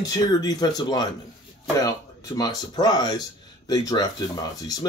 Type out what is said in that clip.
Interior defensive lineman. Now, to my surprise, they drafted Mazi Smith.